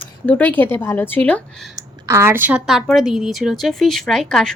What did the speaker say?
দুটোই খেতে ভালো ছিল। আর তারপরে দিয়ে দিয়েছিল হচ্ছে ফিশ ফ্রাই।